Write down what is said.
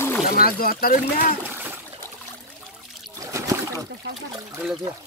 মাছ ধরতারুন না।